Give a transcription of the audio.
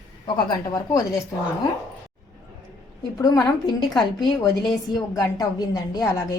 ఒక గంట వరకు వదిలేస్తున్నాను. ఇప్పుడు మనం పిండి కలిపి వదిలేసి ఒక గంట అవ్విందండి. అలాగే.